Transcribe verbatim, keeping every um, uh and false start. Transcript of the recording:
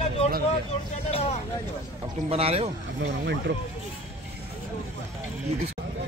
अब तुम बना रहे हो? अब मैं बनाऊंगा इंट्रो।